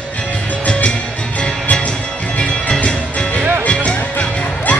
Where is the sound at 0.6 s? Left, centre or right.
Left.